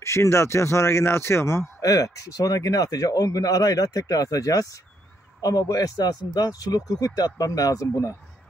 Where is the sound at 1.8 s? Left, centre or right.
Left.